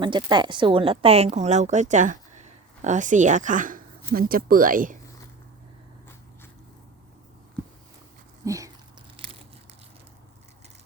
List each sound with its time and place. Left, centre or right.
0.0 s a woman's voice: centre; by 4.9 s right
8.4 s a sound: centre
9.2 s crushing: right